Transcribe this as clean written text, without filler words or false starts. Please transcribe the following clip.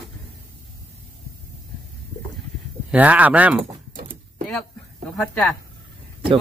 นะอาบน้ำ นี่ครับ น้องพัดจ้า